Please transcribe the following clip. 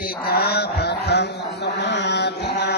Sikkhāpadaṃ samādiyāmi.